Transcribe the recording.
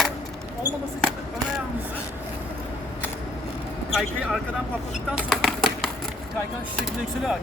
Olmaması için ön ayağımızı kaykayı arkadan patladıktan sonra kaykay şu şekilde yükseliyor.